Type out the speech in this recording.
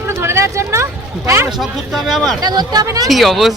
ধরে দেওয়ার জন্য। হ্যাঁ, সব ধরতে হবে আমার। এটা ধরতে হবে না। কি অবস্থা।